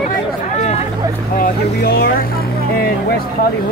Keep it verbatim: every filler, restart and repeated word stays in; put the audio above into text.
Again, uh, here we are in West Hollywood.